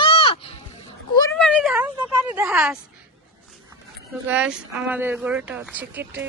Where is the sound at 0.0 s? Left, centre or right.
Centre.